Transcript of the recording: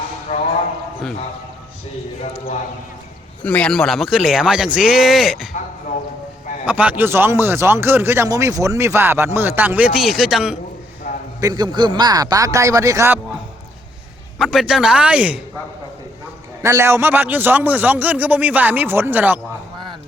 ร้อนนะครับ สี่รางวัล มันแม่นบ่ล่ะ มันคือแหล่มาจังซี่ พัดลม มาพักอยู่สองมื้อสองคืน คือจังบ่มีฝนมีฟ้า บัดมื้อตั้งเวทีคือจังเป็นครึมๆ มา ป๋าไก่สวัสดีครับ มันเป็นจังได๋ นั่นแล้ว มาพักอยู่สองมื้อสองคืน คือบ่มีฟ้ามีฝนซะดอก